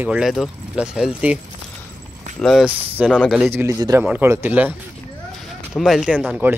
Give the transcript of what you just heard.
ಒಳ್ಳೆಯದು, plus healthy, plus ಏನಾನ ಗಲೀಜು ಗಿಲೀಜಿದ್ರೆ ಮಾಡ್ಕೊಳ್ಳುತ್ತಿಲ್ಲ, ತುಂಬ ಹೆಲ್ತಿ ಅಂತ ಅಂದ್ಕೊಳ್ಳಿ.